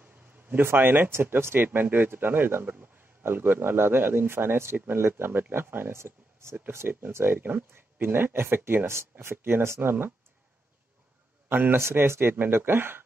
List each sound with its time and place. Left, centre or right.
0.5 s speech: right
11.4 s a man's voice: right